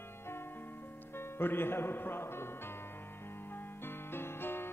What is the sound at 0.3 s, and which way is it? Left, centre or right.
Music, left.